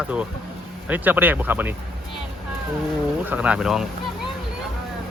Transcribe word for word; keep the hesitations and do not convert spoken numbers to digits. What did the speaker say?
ตัว อันนี้เจ้าประเดกบ่ครับวันนี้ โอ้ข้างหน้าพี่น้อง